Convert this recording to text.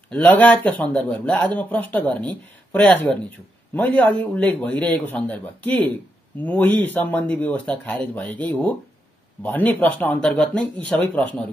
लगायतका सन्दर्भहरूलाई आज म प्रश्न गर्ने प्रयास गर्नेछु। मैले अघि उल्लेख भइरहेको सन्दर्भ के मोही सम्बन्धी व्यवस्था खारेज भएकै हो भन्ने प्रश्न अन्तर्गत नै यी सबै प्रश्नहरू।